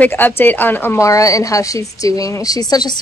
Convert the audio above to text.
Quick update on Amarah and how she's doing. She's such a